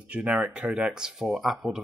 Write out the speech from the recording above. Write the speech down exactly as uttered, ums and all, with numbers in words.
Generic codecs for Apple.